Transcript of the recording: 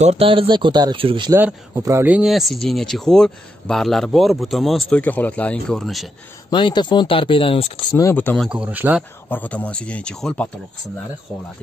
Tarzda ko'tarib tushirgichlar, управление, сиденье, чехол, barlar bor. Bu tomon стойка holatlarining ko'rinishi. Magnitofon, torpedaning ustki qismi, bu tomon ko'rinishlar, orqa tomon сиденье, чехол, потолок qismlari holati.